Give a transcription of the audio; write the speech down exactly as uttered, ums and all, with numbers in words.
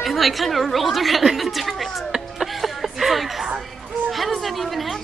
And I kind of rolled around in the dirt. It's like, how does that even happen?